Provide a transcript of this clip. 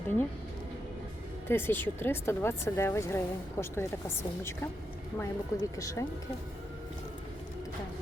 1329 гривень коштує така сумочка. Має бокові кишеньки. Така.